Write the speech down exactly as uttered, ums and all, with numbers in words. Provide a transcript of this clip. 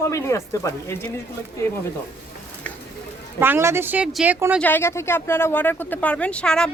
কমে নিয়ে আসতে পারি। এই জিনিসগুলো একটু এভাবে দাও। বাংলাদেশের যে কোনো জায়গা থেকে আপনারা অর্ডার করতে পারবেন সারা।